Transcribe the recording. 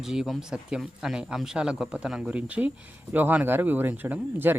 జీవం, సత్యం అనే అంశాల గొప్పతనం గురించి యోహాను గారు వివరించడం జరిగింది.